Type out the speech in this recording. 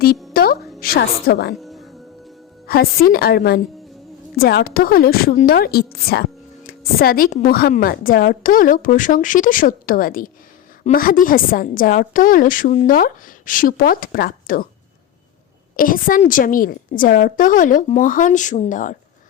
দীপ্ত স্বাস্থ্যবান। হাসিন আরমান, যার অর্থ হলো সুন্দর ইচ্ছা। সাদিক মুহাম্মদ, যার অর্থ হলো প্রশংসিত সত্যবাদী। মাহাদি হাসান, যার অর্থ হলো সুন্দর সুপথ প্রাপ্ত। এহসান জামিল, যার অর্থ হলো মহান সুন্দর।